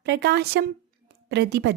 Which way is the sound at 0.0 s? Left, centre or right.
Right.